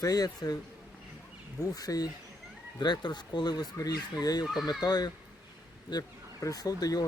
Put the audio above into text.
Це бувший директор школи восьмирічної, я його пам'ятаю. Я прийшов до його.